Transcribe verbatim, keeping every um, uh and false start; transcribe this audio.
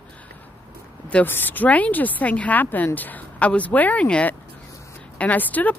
The strangest thing happened. I was wearing it and I stood up.